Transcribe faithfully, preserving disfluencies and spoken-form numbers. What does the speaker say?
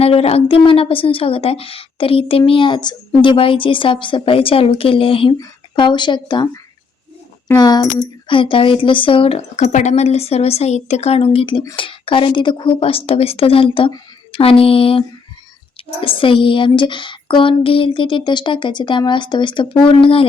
चॅनलवर अगदी मनापासून स्वागत आहे. तर इथे मी आज दिवाळीची साफसफाई चालू केली आहे. पाहू शकता, फरताळीतलं सर्व कपाटामधलं सर्व साहित्य काढून घेतले, कारण तिथं खूप अस्तव्यस्त झालं होतं आणि सही म्हणजे कोण घेईल ते तिथंच टाकायचं, त्यामुळे अस्तव्यस्त पूर्ण झाले.